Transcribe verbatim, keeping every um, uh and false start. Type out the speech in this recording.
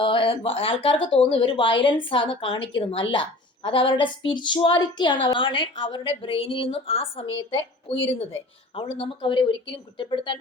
ആൾക്കാർക്ക് തോന്നും ഇവർ വയലൻസ് ആണ് കാണിക്കുന്നത്. അല്ല, അത് അവരുടെ സ്പിരിച്വാലിറ്റിയാണ് ആണ് അവരുടെ ബ്രെയിനിൽ നിന്നും ആ സമയത്തെ ഉയരുന്നത്. അതുകൊണ്ട് നമുക്ക് അവരെ ഒരിക്കലും കുറ്റപ്പെടുത്താൻ.